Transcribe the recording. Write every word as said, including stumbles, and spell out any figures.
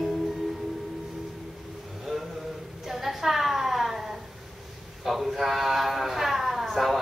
จบแล้วค่ะ ขอบคุณค่ะ ขอบคุณค่ะ สวั